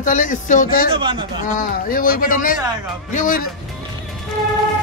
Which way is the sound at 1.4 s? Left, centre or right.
Left.